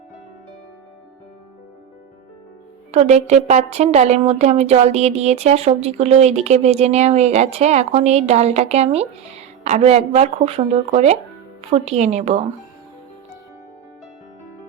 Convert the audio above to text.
তো দেখতে পাচ্ছেন ডালের মধ্যে আমি জল দিয়ে দিয়েছি আর সবজিগুলো এদিকে ভেজে নেওয়া হয়ে গেছে। এখন এই ডালটাকে আমি আরও একবার খুব সুন্দর করে ফুটিয়ে নেব।